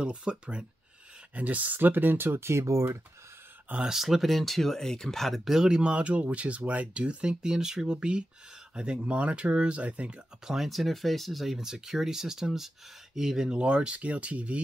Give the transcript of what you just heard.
Little footprint and just slip it into a keyboard, slip it into a compatibility module, which is what I do think the industry will be. I think monitors, I think appliance interfaces, even security systems, even large-scale TV.